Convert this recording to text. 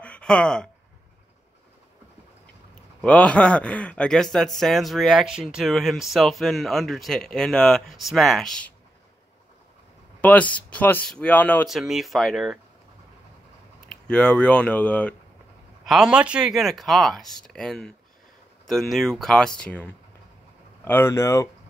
ha. Well, I guess that's Sans' reaction to himself in Undertale, in Smash. Plus, we all know it's a Mii fighter. Yeah, we all know that. How much are you gonna cost in the new costume? I don't know.